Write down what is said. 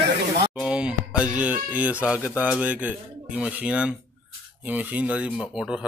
اج یہ حساب کتاب ہے کہ یہ مشین دا جی موٹر۔